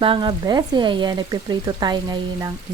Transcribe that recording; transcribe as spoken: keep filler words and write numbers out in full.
Mga besi, ayan, nagpiprito tayo ngayon ng